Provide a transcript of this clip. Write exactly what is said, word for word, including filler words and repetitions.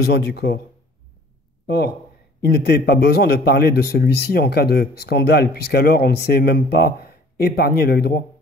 Besoins du corps. Or, il n'était pas besoin de parler de celui-ci en cas de scandale, puisqu'alors on ne sait même pas épargner l'œil droit.